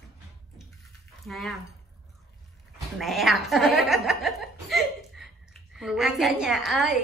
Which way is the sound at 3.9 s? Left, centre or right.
Centre.